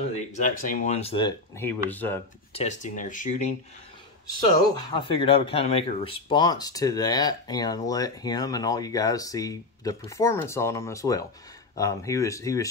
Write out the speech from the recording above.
The exact same ones that he was testing their shooting. So I figured I would kind of make a response to that and let him and all you guys see the performance on them as well. He was